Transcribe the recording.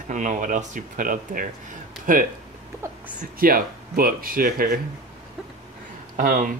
I don't know what else you put up there, but books. Yeah, books, sure.